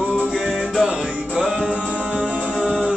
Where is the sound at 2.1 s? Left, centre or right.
Centre.